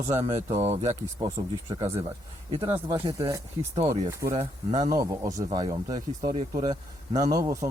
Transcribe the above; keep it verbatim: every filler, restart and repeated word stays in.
Możemy to w jakiś sposób gdzieś przekazywać. I teraz właśnie te historie, które na nowo ożywają, te historie, które na nowo są.